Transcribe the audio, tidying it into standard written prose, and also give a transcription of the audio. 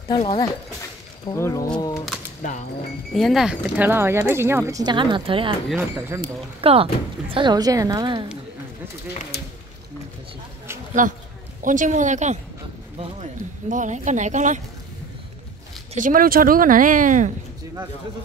Đâu ló ra. Ló đảo. Đi ta, thở lo, giờ biết chỉ nhau, biết chỉ chẳng ăn hạt thở đấy à. Có, sao rồi trên là nó mà. Lo, ôn trên mua này con. Bỏ lấy con này con lo. Thì chúng mới cho đuối con này nè.